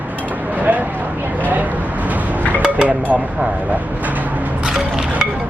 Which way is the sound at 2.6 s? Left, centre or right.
Right.